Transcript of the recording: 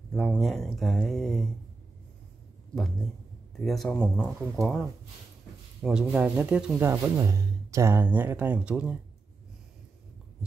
Lau nhẹ những cái bẩn đi. Thực ra sau mổ nó không có đâu, nhưng mà chúng ta nhất thiết chúng ta vẫn phải chà nhẹ cái tay một chút nhé.